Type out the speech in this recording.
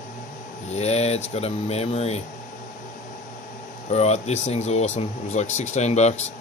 Yeah, it's got a memory. Alright, this thing's awesome. It was like 16 bucks.